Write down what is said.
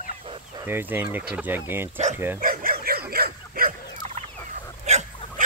There's Indica gigantica.